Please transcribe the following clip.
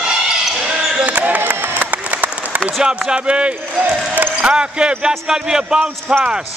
Good job, Zabby. Arkib, that's got to be a bounce pass.